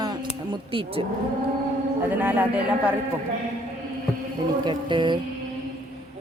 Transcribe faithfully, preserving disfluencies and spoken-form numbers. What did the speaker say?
முத்திட்டு, அதனால் அதெல்லாம் பறிப்போம். இது நிக்கட்டு.